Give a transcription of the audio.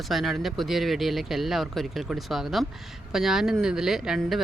വയനാടിന്റെ പുതിയൊരു വീഡിയോയിലേക്ക് എല്ലാവർക്കും ഒരിക്കൽ കൂടി സ്വാഗതം. അപ്പോൾ ഞാനിന്നിതിൽ രണ്ട്